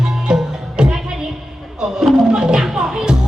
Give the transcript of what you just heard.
ได้แค่นี้ เออ อยากบอกให้รู้